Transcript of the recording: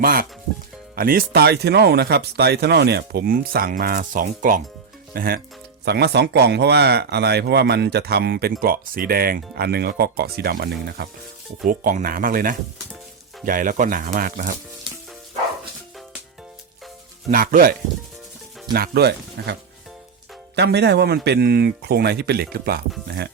มาก อันนี้ Star Eternal นะครับ Star Eternal เนี่ยผมสั่งมา 2 กล่องนะฮะ สั่งมา 2 กล่องเพราะว่าอะไร เพราะว่ามันจะทำเป็นเกราะสีแดงอันนึงแล้วก็เกราะสีดำอันนึงนะครับ โอ้โห กล่องหนามากเลยนะ ใหญ่แล้วก็หนามากนะครับ หนักด้วย หนักด้วยนะครับจำไม่ได้ว่ามันเป็นโครงในที่เป็นเหล็กหรือเปล่านะฮะ